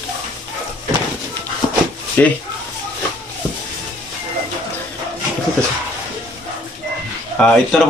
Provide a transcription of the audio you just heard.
Okay. Ito na.